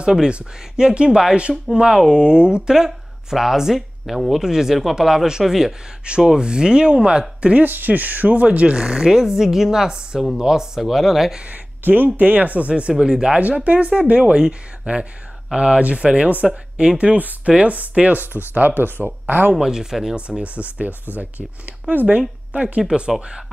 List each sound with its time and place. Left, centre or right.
0.0 s speech: centre
4.5 s speech: centre
6.0 s speech: right
7.5 s speech: right
8.7 s speech: centre
10.9 s speech: centre
11.8 s speech: right
13.0 s speech: centre
13.3 s speech: right
19.5 s speech: centre
20.2 s speech: right
21.6 s speech: right
22.5 s speech: right
22.8 s speech: right